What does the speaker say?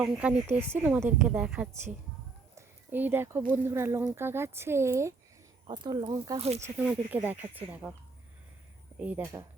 লঙ্কা নিতে এসেছি, তোমাদেরকে দেখাচ্ছি। এই দেখো বন্ধুরা, লঙ্কা গাছে কত লঙ্কা হয়েছে, তোমাদেরকে দেখাচ্ছি। দেখো, এই দেখো।